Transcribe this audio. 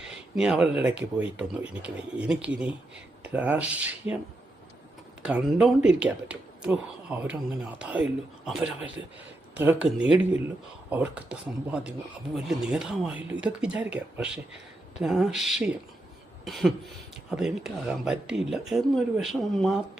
ഇനി അവരുടെ ഇടയ്ക്ക് പോയിട്ടൊന്നും എനിക്ക് വയ്യ. എനിക്കിനി രാഷ്ട്രീയം കണ്ടുകൊണ്ടിരിക്കാൻ പറ്റും. ഓഹ്, അവരങ്ങനെ അതായല്ലോ, അവരവർ ഇത്രയൊക്കെ നേടിയല്ലോ, അവർക്കത്തെ സമ്പാദ്യങ്ങൾ, അവർ വലിയ നേതാവായല്ലോ, ഇതൊക്കെ വിചാരിക്കാം. പക്ഷേ രാഷ്ട്രീയം അതെനിക്കാകാൻ പറ്റിയില്ല എന്നൊരു വിഷമം മാത്രം.